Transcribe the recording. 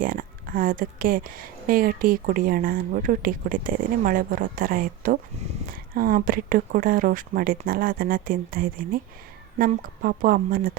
ಮಧ್ಯಾಹ್ನ. ಅದಕ್ಕೆ ಬೇಗ ಟೀ ಕುಡಿಯೋಣ ಅಂದ್ಬಿಟ್ಟು ಟೀ ಕುಡಿತಾಯಿದ್ದೀನಿ. ಮಳೆ ಬರೋ ಥರ ಇತ್ತು. ಬ್ರೆಡ್ಡು ಕೂಡ ರೋಸ್ಟ್ ಮಾಡಿದ್ನಲ್ಲ, ಅದನ್ನು ತಿಂತಾಯಿದ್ದೀನಿ. ನಮ್ಮ ಪಾಪು ಅಮ್ಮನ ಹತ್ರ.